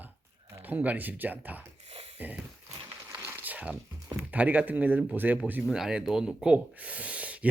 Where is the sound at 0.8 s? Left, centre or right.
Right.